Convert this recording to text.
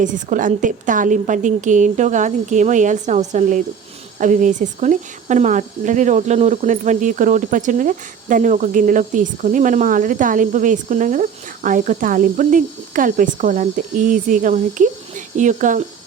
వేసేసుకోవాలి అంతే. తాలింపు అంటే ఇంకేంటో కాదు, ఇంకేమో వేయాల్సిన అవసరం లేదు. అవి వేసేసుకొని మనం ఆల్రెడీ రోట్లో నూరుకున్నటువంటి యొక్క రోటి పచ్చడి దాన్ని ఒక గిన్నెలోకి తీసుకొని మనం ఆల్రెడీ తాలింపు వేసుకున్నాం కదా, ఆ యొక్క తాలింపుని కలిపేసుకోవాలి అంతే. ఈజీగా మనకి ఈ యొక్క.